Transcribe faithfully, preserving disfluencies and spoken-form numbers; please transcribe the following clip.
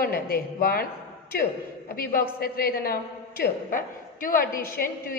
ഉണ്ട്. ദേ one two. അപ്പോൾ ഈ ബോക്സിൽ എത്ര എഴുതണം? ടു. അപ്പം to addition to.